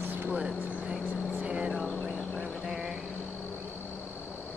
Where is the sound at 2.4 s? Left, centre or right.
Centre.